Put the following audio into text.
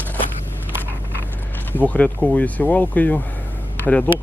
Двохрядковою сівалкою. Рядок.